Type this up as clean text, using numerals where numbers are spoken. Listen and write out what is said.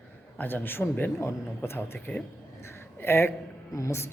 আজান শুনবেন অন্য কোথাও থেকে। এক।